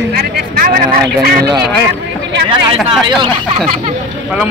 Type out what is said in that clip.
Marites, bawal ang Marites Ganyan lang. Ayan, ayos na ayos. Walang.